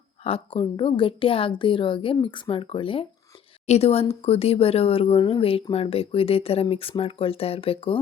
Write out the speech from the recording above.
ಹಾಕ್ಕೊಂಡು ಗಟ್ಟಿ ಆಗದೆ ಇರೋ ಹಾಗೆ ಮಿಕ್ಸ್ ಮಾಡ್ಕೊಳ್ಳಿ. ಇದು ಒಂದು ಕುದಿ ಬರೋವರೆಗೂ ವೆಯ್ಟ್ ಮಾಡಬೇಕು. ಇದೇ ಥರ ಮಿಕ್ಸ್ ಮಾಡ್ಕೊಳ್ತಾ ಇರಬೇಕು.